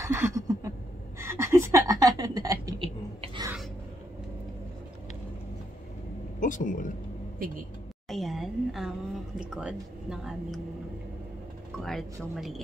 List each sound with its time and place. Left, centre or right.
0.0 s a sound: centre
6.4 s speech: left
7.3 s speech: right
8.1 s a sound: centre
9.4 s speech: centre
11.8 s speech: centre